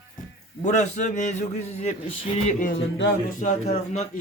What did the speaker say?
Burası 1877 yılında Ruslar tarafından.